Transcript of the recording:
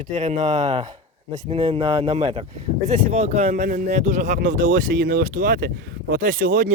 4 на метр. Ця сівалка в мене не дуже гарно вдалося її налаштувати, проте сьогодні.